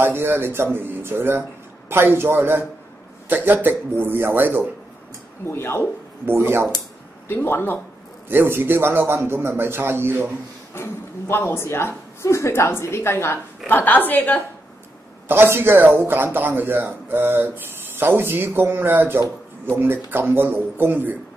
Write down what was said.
啲咧，你浸完鹽水咧，批咗佢咧，滴一滴煤油喺度。煤油？煤油。點揾啊？你要自己揾咯，揾唔到咪差醫咯。唔關我事啊！暫時啲雞眼，嗱，打思噎啊！打思噎又好簡單嘅啫，手指公咧就用力撳個勞宮穴。